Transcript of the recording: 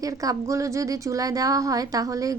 কাপগুলো যদি চুলায় দেওয়া হয় তাহলে।